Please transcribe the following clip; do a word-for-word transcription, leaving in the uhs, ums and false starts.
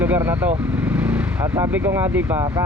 Lugar na to. At sabi ko nga, di ba,